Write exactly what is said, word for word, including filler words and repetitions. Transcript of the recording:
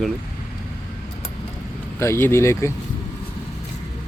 കൈ ഇതിലേക്ക്.